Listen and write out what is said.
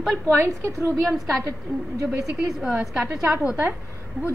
Points के through भी हम स्कैटर, जो basically scatter chart होता है वो।